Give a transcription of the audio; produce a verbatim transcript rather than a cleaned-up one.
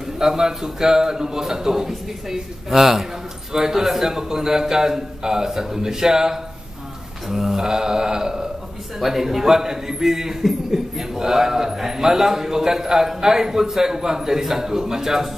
Amat suka nombor satu. Ha. Sebab itulah saya memperkenalkan uh, Satu Malaysia, uh, one M D B, one M D B. Uh, malah perkataan I pun saya ubah menjadi satu. Macam.